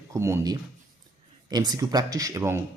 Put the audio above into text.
খুব মন দিয়ে। এমসিকিউ প্র্যাকটিস এবং